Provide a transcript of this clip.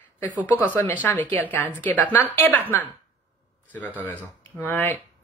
Fait qu'il faut pas qu'on soit méchant avec elle quand elle dit qu'elle est Batman, elle est Batman! C'est vrai, t'as raison. Ouais.